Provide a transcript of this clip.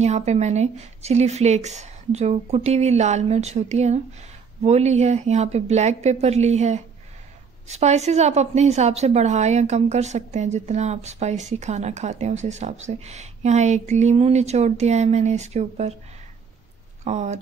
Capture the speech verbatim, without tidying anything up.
यहाँ पे मैंने चिली फ्लेक्स, जो कुटी हुई लाल मिर्च होती है ना, वो ली है। यहाँ पे ब्लैक पेपर ली है। स्पाइसेस आप अपने हिसाब से बढ़ा या कम कर सकते हैं, जितना आप स्पाइसी खाना खाते हैं उस हिसाब से। यहाँ एक लीमू निचोड़ दिया है मैंने इसके ऊपर और।